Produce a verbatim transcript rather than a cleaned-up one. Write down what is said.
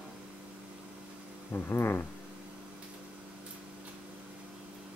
Mm-hmm.